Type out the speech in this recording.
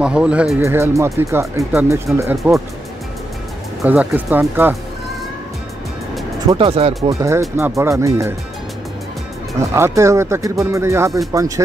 माहौल है। यह है अलमाती का इंटरनेशनल एयरपोर्ट, कज़ाकिस्तान का छोटा सा एयरपोर्ट है, इतना बड़ा नहीं है। आते हुए तकरीबन मैंने यहाँ पे 5-6